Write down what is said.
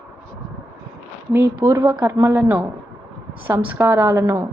మీ పూర్వ కర్మలను, సంస్కారాలను.